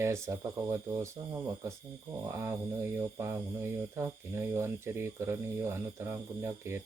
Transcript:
esa bhagavato sāvakasaṅgho, āhuneyyo pāhuneyyo dakkhiṇeyyo añjalikaraṇīyo anuttaraṃ puññakkhettaṃ